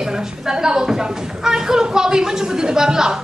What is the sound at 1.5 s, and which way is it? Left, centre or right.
A man's voice, centre.